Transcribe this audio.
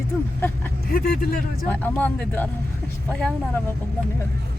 Ne dediler hocam? Ay aman dedi araba. Bayan araba kullanıyor.